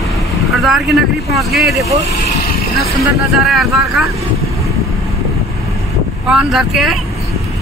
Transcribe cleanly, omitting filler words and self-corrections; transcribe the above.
हरिद्वार की नगरी पहुंच गए। देखो इतना सुंदर नजारा है हरिद्वार का। पान धरते हैं।